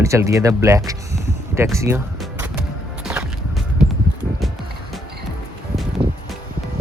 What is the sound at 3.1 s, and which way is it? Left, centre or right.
Music, centre.